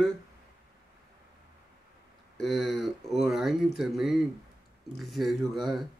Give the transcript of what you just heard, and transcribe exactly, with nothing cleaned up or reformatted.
É, online também, quiser jogar.